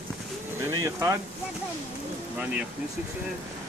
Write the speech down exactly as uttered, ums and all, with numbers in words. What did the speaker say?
תביא לי אחד, ואני אכניס את זה.